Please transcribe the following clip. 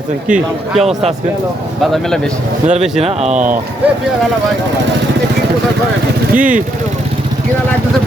কি কি অবস্থা আজকে? বাজার মেলা বেশি। বাজার বেশি না? ও কি?